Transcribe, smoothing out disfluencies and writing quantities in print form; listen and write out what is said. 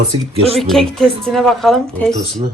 Nasıl git Dur bir kek testine bakalım. Test. Ortasını.